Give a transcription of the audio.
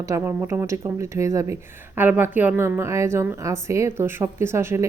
আমার মোটামুটি কমপ্লিট হয়ে যাবে। আর বাকি অন্যান্য আয়োজন আছে, তো সব কিছু আসলে।